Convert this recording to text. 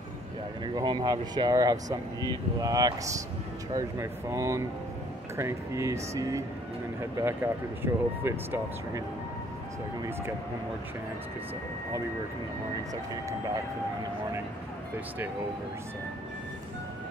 Yeah, I'm gonna go home, have a shower, have something to eat, relax, charge my phone, crank the AC, and then head back after the show. Hopefully it stops raining so I can at least get one more chance, because I'll be working in the morning, so I can't come back for them in the morning if they stay over. So.